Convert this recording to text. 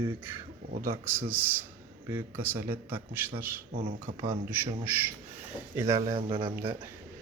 Büyük odaksız büyük kasa led takmışlar. Onun kapağını düşürmüş. İlerleyen dönemde.